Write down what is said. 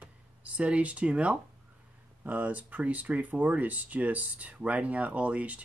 Sethtml is pretty straightforward. It's just writing out all the